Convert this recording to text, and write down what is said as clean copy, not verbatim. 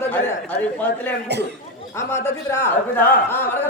அது பக்கத்துல என் கூடு. ஆமா, தக்குதுடா. அதுக்குதா? ஆ, வடக்க.